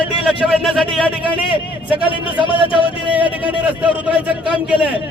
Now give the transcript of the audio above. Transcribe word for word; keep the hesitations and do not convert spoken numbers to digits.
लक्ष वेधण्यासाठी या ठिकाणी सकल हिंदू समाजाच्या वतीने या ठिकाणी रस्त्यावर उतरायचं काम केलंय.